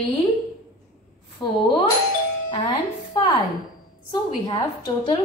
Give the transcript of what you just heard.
3, 4 and 5. So we have total